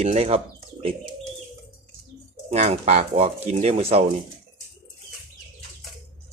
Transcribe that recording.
นเลยครับ เด็ก ง้างปากออกกินได้มื้อเช้านี่